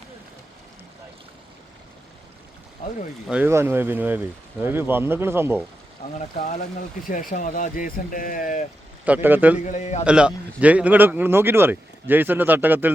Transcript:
അയ്യോ, നുവേബി നുവേബി നുവേബി വന്നിക്കണ സംഭവം. അങ്ങനെ കാലങ്ങൾക്ക് ശേഷം അതാ ജേസന്റെ തട്ടകത്തിൽ അല്ല, നിങ്ങോട്ട് നോക്കിയിട്ട് പറയും. ജെയ്സന്റെ തട്ടകത്തിൽ.